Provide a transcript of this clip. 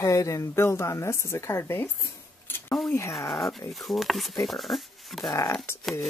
Ahead and build on this as a card base. Now we have a cool piece of paper that